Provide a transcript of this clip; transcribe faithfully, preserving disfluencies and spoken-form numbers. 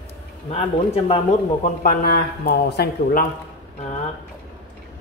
Mã bốn trăm ba mươi mốt một con Pana màu xanh cửu long. Đó.